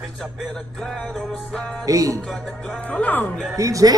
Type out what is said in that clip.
Hey. Hold on. He.